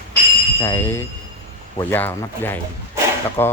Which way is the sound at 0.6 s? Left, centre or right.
Centre.